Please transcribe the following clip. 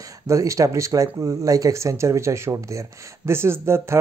The established like Accenture, which I showed there. This is the third.